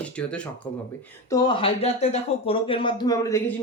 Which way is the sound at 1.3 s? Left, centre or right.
Centre.